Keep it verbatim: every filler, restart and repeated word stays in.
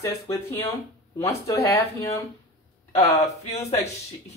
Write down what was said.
With him, wants to have him, uh, feels like she,